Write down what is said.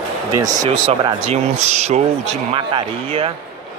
Venceu Sobradinho, um show de mataria.